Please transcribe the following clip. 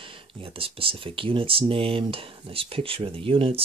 You got the specific units named. Nice picture of the units.